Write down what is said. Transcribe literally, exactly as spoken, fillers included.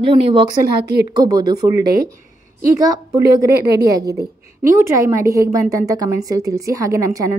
ನೀವು ಬಾಕ್ಸಲ್ಲಿ ಹಾಕಿ ಇಟ್ಕೋಬೋದು ಫುಲ್ ಡೇ. ಈಗ ಪುಳಿಯೋಗರೆ ರೆಡಿಯಾಗಿದೆ. ನೀವು ಟ್ರೈ ಮಾಡಿ ಹೇಗೆ ಬಂತಂತ ಕಮೆಂಟ್ಸಲ್ಲಿ ತಿಳಿಸಿ. ಹಾಗೆ ನಮ್ಮ ಚಾನಲ್.